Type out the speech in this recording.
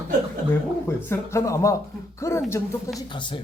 내보고 왜 저렇게 아마 그런 정도까지 갔어요.